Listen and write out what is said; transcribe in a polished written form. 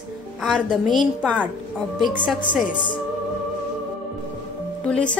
are the main part of big success. To listen.